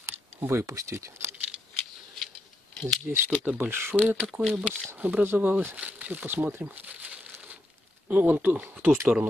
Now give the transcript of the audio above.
Выпустить. Здесь что-то большое такое образовалось. Сейчас посмотрим. Ну, вон в ту сторону.